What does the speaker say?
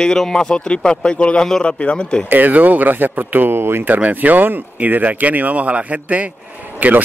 Un mazo tripas para ir colgando rápidamente. Edu, gracias por tu intervención y desde aquí animamos a la gente que los